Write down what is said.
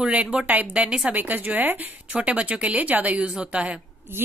Rainbow type Danish abacus जो है छोटे बच्चों के लिए ज्यादा यूज होता है।